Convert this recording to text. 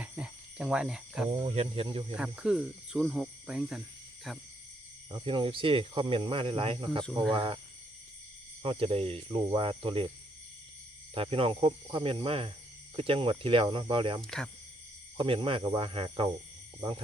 เนี่ยจังหวะเนี่ยครับ โอ้เห็นอยู่เห็น ครับ อยู่ คือ06ไปจังซั่นครับ เอาพี่น้อง FC คอมเมนต์มาหลายๆเนาะครับ 05 เพราะว่าเราจะได้รู้ว่าตัวเลขถ้าพี่น้องคอมเมนต์มาคือจังหวัดที่แล้วเนาะบ่าวแหลม ครับ คอมเมนต์มาก็ว่า59บาง